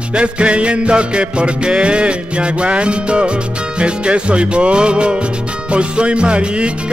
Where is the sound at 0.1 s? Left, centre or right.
Right.